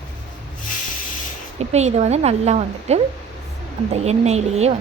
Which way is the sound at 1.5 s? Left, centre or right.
Right.